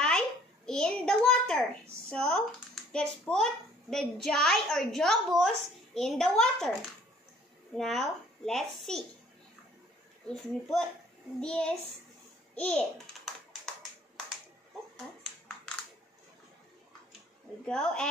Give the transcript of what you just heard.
In the water. So let's put the Jai or Jobos in the water. Now let's see if we put this in. We go.